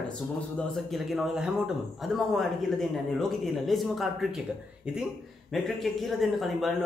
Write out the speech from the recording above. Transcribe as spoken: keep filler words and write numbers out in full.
සුබම සුබ දවසක් කියලා කියනවා ඔයාලා හැමෝටම. අද මම ඔයාලට කියලා දෙන්න යන්නේ ලෝකේ තියෙන ලේසිම කාඩ් ට්‍රික් එක. ඉතින් මේ ට්‍රික් එක කියලා දෙන්න කලින් බලන්න.